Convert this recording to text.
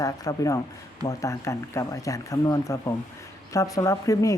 ครับพี่น้องบ่ต่างกันกับอาจารย์คำนวณครับผม ครับสำหรับคลิปนี้